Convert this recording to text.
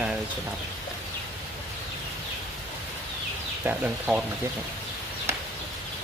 ស្ដាប់តែដឹងថតមកទៀត។